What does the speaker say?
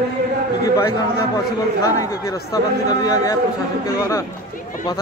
क्योंकि बाइक आना पॉसिबल था नहीं, क्योंकि रास्ता बंद कर दिया गया है प्रशासन के द्वारा। अब पता।